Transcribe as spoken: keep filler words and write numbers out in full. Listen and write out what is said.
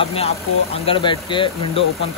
अब मैं आपको अंदर बैठ के विंडो ओपन।